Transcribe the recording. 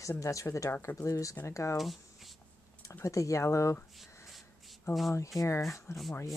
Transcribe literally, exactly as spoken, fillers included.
'Cause that's where the darker blue is gonna go. I put the yellow along here, a little more yellow.